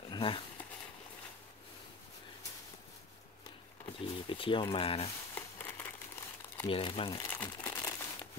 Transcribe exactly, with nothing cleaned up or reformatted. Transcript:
นะ พอดีไปเที่ยวมานะ มีอะไรบ้าง